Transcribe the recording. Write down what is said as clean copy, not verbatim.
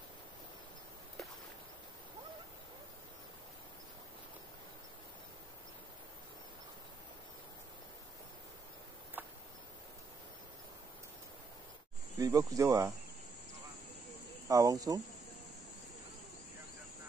Re·bakujawa. Awangsong.